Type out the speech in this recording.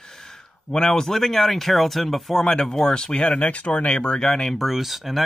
When I was living out in Carrollton before my divorce, we had a next-door neighbor, a guy named Bruce, and that